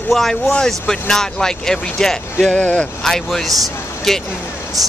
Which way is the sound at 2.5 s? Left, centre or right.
Left.